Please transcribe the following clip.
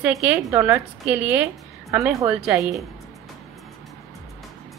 जैसे कि डोनट्स के लिए हमें होल चाहिए।